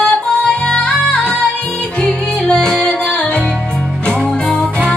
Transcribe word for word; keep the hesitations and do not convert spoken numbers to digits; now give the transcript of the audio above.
もやりきれないこの。